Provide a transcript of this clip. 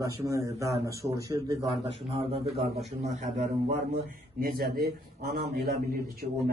Qardaşımı daima soruşurdu, qardaşın hardadır, qardaşından xəbərin varmı, necədir? Anam elə bilirdi ki, o.